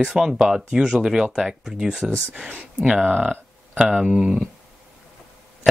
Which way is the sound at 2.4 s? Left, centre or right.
Right.